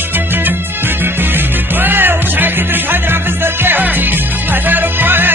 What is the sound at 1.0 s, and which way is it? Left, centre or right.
Music, right.